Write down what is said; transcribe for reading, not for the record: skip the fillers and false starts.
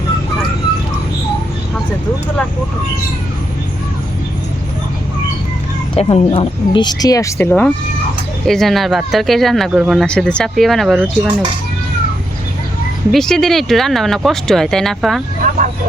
এখন বৃষ্টি আসছিল, এই জন্য আর ভাত তরকারি রান্না করবো না, শুধু চাপিয়ে বানাবো, রুটি বানাবো। বৃষ্টির দিনে একটু রান্না বান্না কষ্ট হয়, তাই না পা?